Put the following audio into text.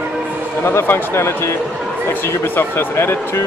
Another functionality actually Ubisoft has added to